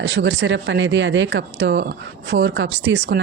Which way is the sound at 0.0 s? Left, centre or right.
Right.